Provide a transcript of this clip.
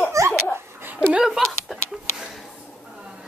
Hur menar vatten?